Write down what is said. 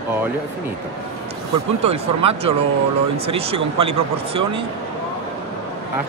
Olio, è finito. A quel punto il formaggio lo inserisci con quali proporzioni? A